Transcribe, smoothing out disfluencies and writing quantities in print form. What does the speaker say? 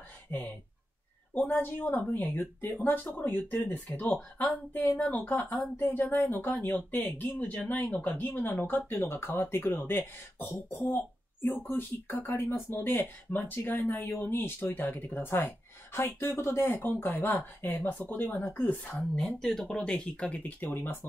同じような分野言って、同じところ言ってるんですけど、安定なのか安定じゃないのかによって、義務じゃないのか義務なのかっていうのが変わってくるので、ここ、よく引っかかりますので、間違えないようにしといてあげてください。はい。ということで、今回は、そこではなく3年というところで引っ掛けてきておりますの